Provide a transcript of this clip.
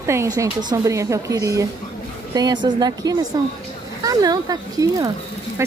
Tem, gente, a sombrinha que eu queria. Tem essas daqui, mas são... Ah, não, tá aqui, ó. Mas